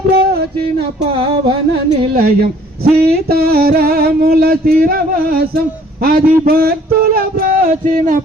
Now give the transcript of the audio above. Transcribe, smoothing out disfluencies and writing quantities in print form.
బ్రోచిన పావన నిలయం సీతారాముల స్థిరవాసం అది భక్తుల బ్రోచిన.